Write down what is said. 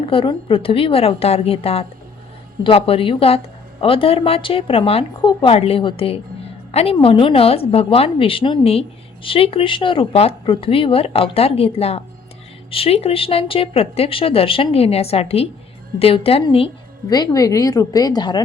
करून पृथ्वीवर अवतार घेतात. द्वापर युगात अधर्माचे प्रमाण खूप वाढले होते आणि म्हणूनच भगवान विष्णूंनी श्रीकृष्ण रूपात पृथ्वीवर अवतार घेतला. श्रीकृष्णांचे प्रत्यक्ष दर्शन घेण्यासाठी देवतांनी वेगवेगळी रूपे धारण.